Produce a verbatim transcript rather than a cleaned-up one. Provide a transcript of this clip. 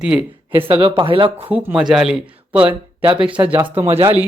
हे सगळं पाहायला खूप मजा आली, पण त्यापेक्षा जास्त मजा आली.